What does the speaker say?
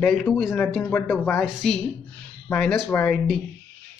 Del 2 is nothing but the YC minus YD.